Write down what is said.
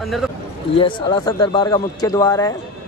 अंदर तो ये सालासर दरबार का मुख्य द्वार है।